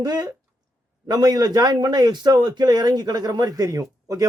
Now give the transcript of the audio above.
வந்து நம்ம இதில் ஜாயின் பண்ண எக்ஸ்ட்ரா கீழே இறங்கி கிடக்கிற மாதிரி தெரியும். ஓகே.